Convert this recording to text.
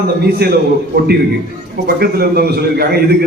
அந்த மீசையில ஒட்டி இருக்கு. இப்போ பக்கத்துல இருந்தவங்க சொல்லியிருக்காங்க, இதுக்கு.